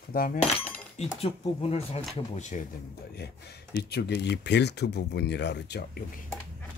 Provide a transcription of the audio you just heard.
그 다음에 이쪽 부분을 살펴보셔야 됩니다. 예, 이쪽에 이 벨트 부분이라 그러죠. 여기.